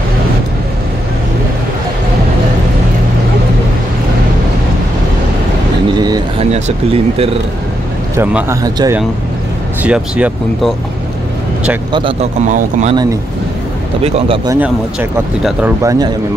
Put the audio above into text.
Ini hanya segelintir jamaah aja yang siap-siap untuk check out atau mau kemana nih. Tapi kok nggak banyak mau check out, tidak terlalu banyak ya memang.